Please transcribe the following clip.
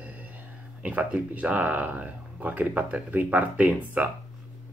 Infatti il Pisa qualche ripartenza.